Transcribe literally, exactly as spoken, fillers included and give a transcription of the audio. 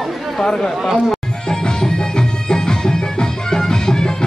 पार गयो, पार।